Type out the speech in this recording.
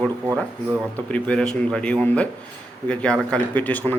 కూర. ఇది మొత్తం ప్రిపరేషన్ రెడీ ఉంది. ఇంకా చాలా కలిపి పెట్టేసుకున్నాం.